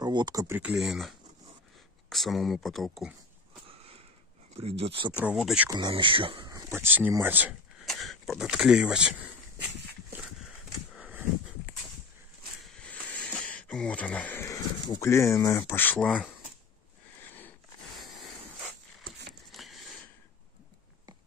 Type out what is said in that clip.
Проводка приклеена к самому потолку. Придется проводочку нам еще подснимать, подотклеивать. Вот она, уклеенная пошла.